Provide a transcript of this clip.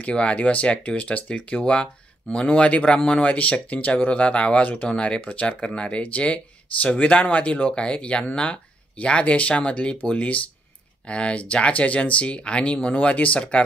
किंवा आदिवासी ॲक्टिव्हिस्ट असतील किंवा मनुवादी ब्राह्मणवादी शक्तींच्या विरोधात आवाज उठवणारे, प्रचार करणारे जे संविधानवादी लोक आहेत, यांना या देशामधली पोलीस, जाच एजन्सी आणि मनुवादी सरकार.